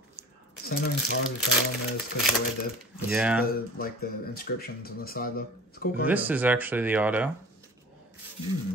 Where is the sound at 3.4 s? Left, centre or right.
Left.